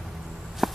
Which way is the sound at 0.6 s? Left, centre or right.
Centre.